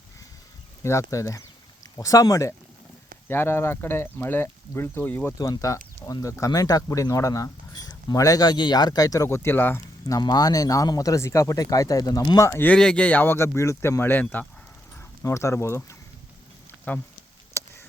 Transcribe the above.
ಇದಾಗ್ತಾಯಿದೆ. ಹೊಸ ಮಳೆ. ಯಾರ್ಯಾರ ಆ ಕಡೆ ಮಳೆ ಬೀಳ್ತು ಇವತ್ತು ಅಂತ ಒಂದು ಕಮೆಂಟ್ ಹಾಕ್ಬಿಡಿ, ನೋಡೋಣ. ಮಳೆಗಾಗಿ ಯಾರು ಕಾಯ್ತಾರೋ ಗೊತ್ತಿಲ್ಲ. ನಮ್ಮ ಆನೆ ನಾನು ಮಾತ್ರ ಸಿಕ್ಕಾಪಟ್ಟೆ ಕಾಯ್ತಾ ಇದ್ದೆ, ನಮ್ಮ ಏರಿಯಾಗೆ ಯಾವಾಗ ಬೀಳುತ್ತೆ ಮಳೆ ಅಂತ. ನೋಡ್ತಾ ಇರ್ಬೋದು.